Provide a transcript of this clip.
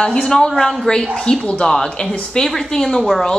He's an all-around great people dog, and his favorite thing in the world